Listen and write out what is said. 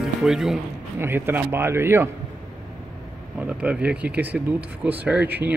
Depois de um retrabalho aí, ó. Ó, dá pra ver aqui que esse duto ficou certinho.